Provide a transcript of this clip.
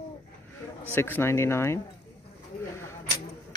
$6.99.